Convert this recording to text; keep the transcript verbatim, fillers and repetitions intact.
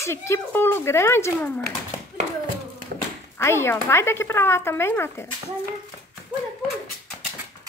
Que pulo grande, mamãe. Aí, ó. Vai daqui pra lá também, Matheus. Vai lá. Pula, pula.